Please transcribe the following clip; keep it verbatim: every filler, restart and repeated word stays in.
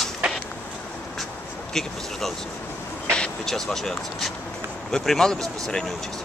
Скільки постраждали сьогодні під час вашої акції? Ви приймали безпосередню участь?